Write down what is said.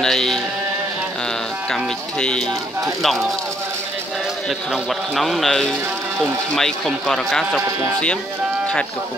នៃកម្មវិធីធុដងនៅក្នុងវត្តក្នុងនៅភូមិថ្មីឃុំករកាស្រុកកំពង់សៀមខេត្តកំពង់។